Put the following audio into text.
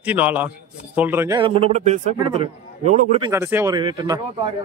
4 சொல்றேங்க. இதை முன்ன கூட பேச கொடுத்துருங்க. எவ்வளவு கொடுப்பீங்க கடைசியா ஒரு ரேட்டுன்னா?